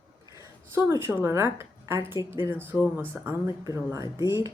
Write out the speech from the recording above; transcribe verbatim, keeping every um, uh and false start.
Sonuç olarak erkeklerin soğuması anlık bir olay değil.